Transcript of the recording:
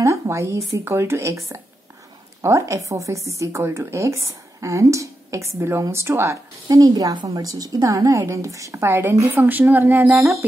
Y is equal to x or f of x is equal to x and x belongs to R. ഞാൻ ഈ ഗ്രാഫും പഠിച്ചു വെച്ചു. ഇതാണ് identity function. അപ്പൊ identity function എന്ന് പറഞ്ഞാൽ എന്താണ്?